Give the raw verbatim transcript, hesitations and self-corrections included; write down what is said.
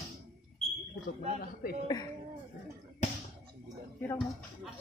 Piro mau?